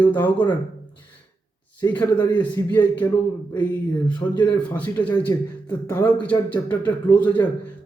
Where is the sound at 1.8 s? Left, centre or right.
Centre.